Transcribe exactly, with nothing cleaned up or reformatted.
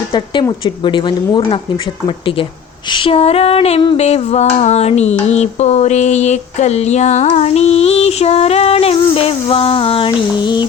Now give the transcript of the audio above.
ತಟ್ಟೆ ಮುಚ್ಚಿಟ್ಬಿಡಿ ಒಂದು ಮೂರು ನಾಲ್ಕು ನಿಮಿಷದ ಮಟ್ಟಿಗೆ. ಶರಣೆಂಬೆ ವಾಣಿ ಪೊರೆಯೇ ಕಲ್ಯಾಣಿ, ಶರಣೆಂಬೆ ವಾಣಿ.